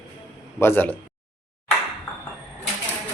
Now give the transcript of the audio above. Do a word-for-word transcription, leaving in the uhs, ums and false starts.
बस झालं.